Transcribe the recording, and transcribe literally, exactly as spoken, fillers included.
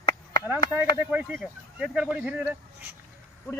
आराम से आएगा, देख वही ठीक है, तेज कर बॉडी धीरे धीरे। उठ।